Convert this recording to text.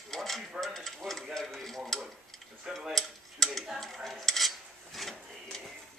Once we burn this wood, we gotta go get more wood. It's gonna last 2 days.